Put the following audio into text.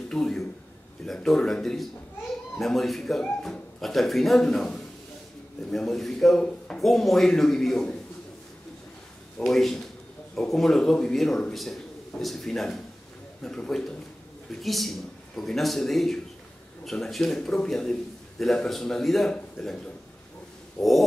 Estudio, el actor o la actriz, me ha modificado. Hasta el final de una obra. Me ha modificado cómo él lo vivió, o ella, o cómo los dos vivieron, lo que sea, ese final. Una propuesta riquísima, porque nace de ellos. Son acciones propias de la personalidad del actor. O